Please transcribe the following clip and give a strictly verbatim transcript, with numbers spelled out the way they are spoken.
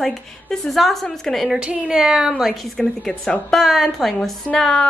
Like, this is awesome, it's gonna entertain him, like he's gonna think it's so fun playing with snow.